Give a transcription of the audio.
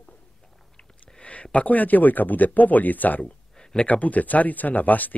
Pa koja djevojka bude po volji caru, neka bude carica na Vasti.